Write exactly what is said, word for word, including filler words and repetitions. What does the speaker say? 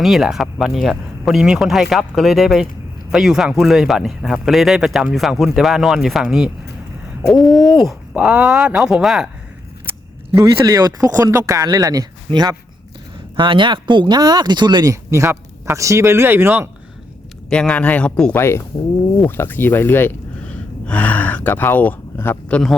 นี่แหละครับวันนี้ก็พอดีมีคนไทยกลับก็เลยได้ไปไปอยู่ฝั่งพุ่นเลยบัดนี้นะครับก็เลยได้ประจำอยู่ฝั่งพุ่นแต่ว่านอนอยู่ฝั่งนี้ โอ้ป้าดเอาผมว่า ดูอิสราเอลผู้คนต้องการเลยล่ะนี่นี่ครับ หายากปลูกยากที่สุดเลยนี่นี่ครับผักชีใบเลื่อยพี่น้อง แรงงานให้เขาปลูกไว้โอ้ผักชีใบเลื่อย อ่ากะเพรานะครับ ต้นหอม